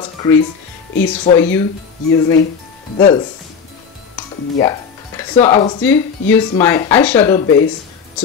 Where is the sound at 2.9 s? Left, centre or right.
Centre.